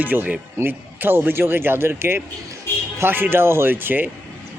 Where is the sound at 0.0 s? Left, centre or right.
Right.